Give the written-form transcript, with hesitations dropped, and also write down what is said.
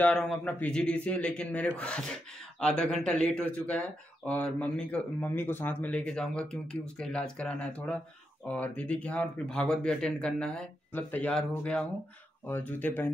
जा रहा हूँ अपना PGDCA, लेकिन मेरे को आधा घंटा लेट हो चुका है और मम्मी को साथ में लेके जाऊंगा क्योंकि उसका इलाज कराना है थोड़ा, और दीदी के यहाँ, और फिर भागवत भी अटेंड करना है। मतलब तैयार हो गया हूँ और जूते पहन।